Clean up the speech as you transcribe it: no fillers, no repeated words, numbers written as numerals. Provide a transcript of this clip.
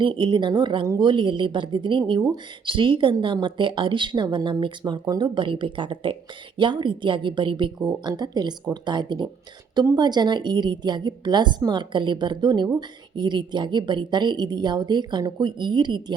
ಇಲ್ಲಿ ನಾನು ರಂಗೋಲಿಯಲ್ಲಿ ಬರೆದಿದ್ದೀನಿ. ನೀವು ಶ್ರೀಗಂಧ ಮತ್ತು ಅರಿಶಿಣವನ್ನು ಮಿಕ್ಸ್ ಮಾಡಿಕೊಂಡು ಬರಿಬೇಕಾಗತ್ತೆ. ಯಾವ ರೀತಿಯಾಗಿ ಬರಿಬೇಕು ಅಂತ ತಿಳಿಸ್ಕೊಡ್ತಾ ಇದ್ದೀನಿ. ತುಂಬ ಜನ ಈ ರೀತಿಯಾಗಿ ಪ್ಲಸ್ ಮಾರ್ಕಲ್ಲಿ ಬರೆದು ನೀವು ಈ ರೀತಿಯಾಗಿ ಬರೀತಾರೆ. ಇದು ಯಾವುದೇ ಕಾರಣಕ್ಕೂ ಈ ರೀತಿಯಾಗಿ.